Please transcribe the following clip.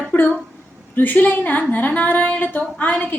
అప్పుడు ఋషులైన నరనారాయణతో ఆయనకి.